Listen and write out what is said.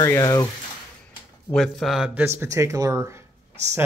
With this particular set.